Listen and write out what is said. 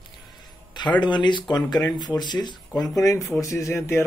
Third one is concurrent forces. Concurrent forces हैं, there